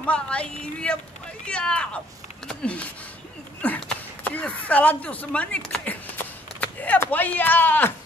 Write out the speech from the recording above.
माई रे भैया, ये साला दुश्मनी। ए भैया।